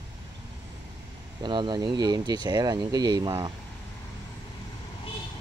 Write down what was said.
Cho nên là những gì em chia sẻ là những cái gì mà.